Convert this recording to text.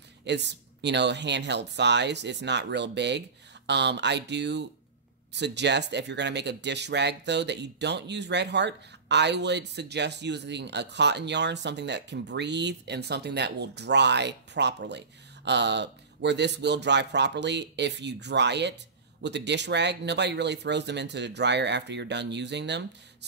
It's, you know, handheld size. It's not real big. I do suggest if you're going to make a dish rag, though, that you don't use Redheart. I would suggest using a cotton yarn, something that can breathe and something that will dry properly. Where this will dry properly if you dry it with a dish rag. Nobody really throws them into the dryer after you're done using them.